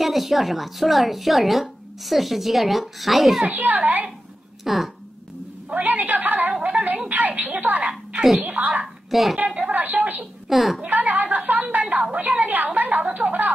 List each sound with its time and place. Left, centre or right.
0.0 s speech: centre
3.4 s a woman's voice: right
4.6 s speech: centre
5.7 s a woman's voice: right
6.6 s music: right
8.4 s a woman's voice: right
8.8 s a woman's voice: centre
9.6 s a woman's voice: right
10.5 s speech: centre
10.8 s speech: right
11.7 s a sound: right
12.1 s a woman's voice: right